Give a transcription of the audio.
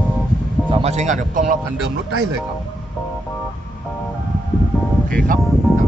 สามารถใช้งานกับกล้องรอบคันเดิมรถได้เลยครับ โอเคครับติดตาม